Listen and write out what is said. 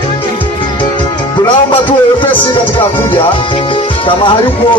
Tunaomba tuwe wepesi katika kuja, kama hayupo.